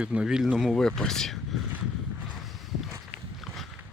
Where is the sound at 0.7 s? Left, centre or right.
Centre.